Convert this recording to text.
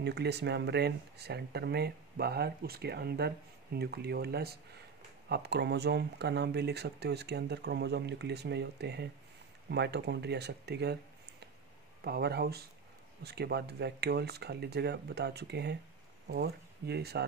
Nucleus membrane centre में, बाहर, उसके अंदर न्यूक्लियोलस। आप क्रोमोसोम का नाम भी लिख सकते हो इसके अंदर, क्रोमोसोम न्यूक्लियस में ही होते हैं। Mitochondria शक्तिघर, power house. उसके बाद वैक्यूल्स खाली जगह बता चुके हैं, और ये सारा।